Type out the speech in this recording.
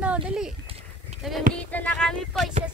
No, dali. Nandito na kami po. Isa.